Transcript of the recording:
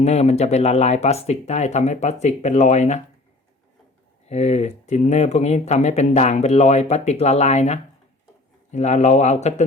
เนอร์มันจะเป็นละลายพลาสติกได้ทำให้พลาสติกเป็นรอยนะ เออทินเนอร์พวกนี้ทำให้เป็นด่างเป็นรอยพลาสติกละลายนะ เวลาเราเอาคัตเตอร์